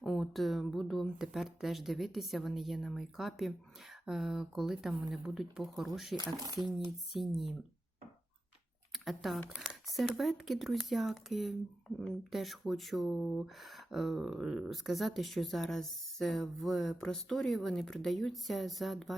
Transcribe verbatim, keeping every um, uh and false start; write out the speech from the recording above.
От, буду тепер теж дивитися, вони є на мейкапі, коли там вони будуть по хорошій акційній ціні. Так, серветки, друзяки, теж хочу сказати, що зараз в просторі вони продаються за два.